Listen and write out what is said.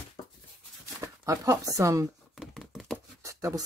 I popped some double